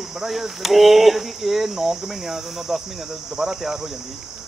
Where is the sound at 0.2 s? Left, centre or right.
Centre.